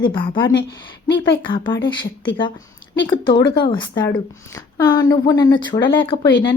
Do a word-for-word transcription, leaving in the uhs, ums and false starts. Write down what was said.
బాబానే నీపై కాపాడే శక్తిగా నీకు తోడుగా వస్తాడు. నువ్వు నన్ను చూడలేకపోయినా.